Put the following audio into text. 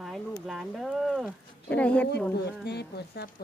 ายลูกหลานเด้อ จะได้เฮ็ดบุญ เปิดแน่ เปิดทรัพย์